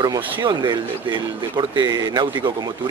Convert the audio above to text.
Promoción del deporte náutico como turismo.